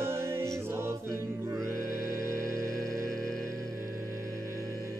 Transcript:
Often gray.